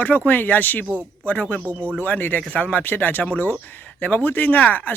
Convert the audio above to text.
ထွက်ခွင့်ရရှိဖို့ပွဲထွက်ခွင့်ပိုမိုလိုအပ်နေတဲ့ကစားသမားဖြစ်တာကြောင့်မလို့လီဗာပူးတင်းက